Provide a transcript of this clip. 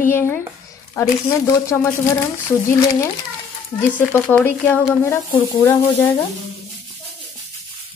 लिए हैं और इसमें 2 चम्मच भर हम सूजी लेंगे, जिससे पकौड़ी क्या होगा मेरा कुरकुरा हो जाएगा।